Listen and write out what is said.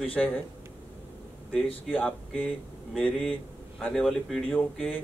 विषय है। देश की, आपके, मेरी आने वाली पीढ़ियों के।